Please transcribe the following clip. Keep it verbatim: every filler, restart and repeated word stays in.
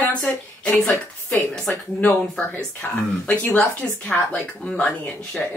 Pronounce it, and he's like famous, like known for his cat. Mm. Like he left his cat like money and shit.